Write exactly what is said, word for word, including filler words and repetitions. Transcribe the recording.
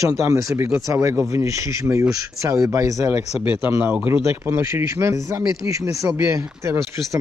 Sprzątamy sobie go całego, wynieśliśmy już cały bajzelek sobie tam na ogródek ponosiliśmy. Zamietliśmy sobie, teraz przystąpimy.